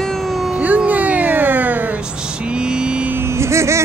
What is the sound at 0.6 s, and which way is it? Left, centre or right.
Speech, right.